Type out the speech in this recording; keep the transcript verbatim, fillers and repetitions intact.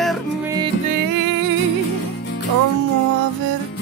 Di commuoverti.